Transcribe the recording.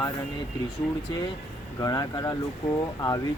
અને ત્રિશૂળ છે. ઘણા ખરા લોકો આવે.